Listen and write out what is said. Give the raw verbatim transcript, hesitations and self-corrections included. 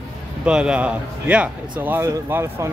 But uh, yeah, it's a lot of, a lot of fun.